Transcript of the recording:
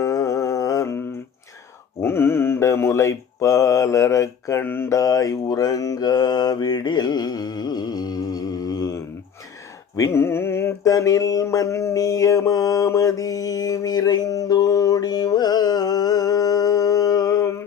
உண்ட முலைப்பாலறக் கண்டாய் உறங்காவிடில் விண்தனில் மன்னிய மாமதி விரைந்தோடிவா.